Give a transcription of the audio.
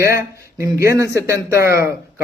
ನಿಮ್ಗೇನ್ ಅನ್ಸುತ್ತೆ ಅಂತ.